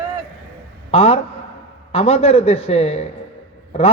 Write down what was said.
আর আমাদের দেশে।